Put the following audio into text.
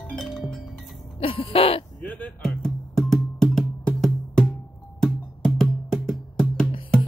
You getting it? All right.